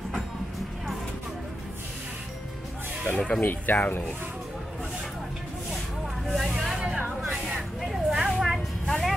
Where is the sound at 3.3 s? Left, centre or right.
Left.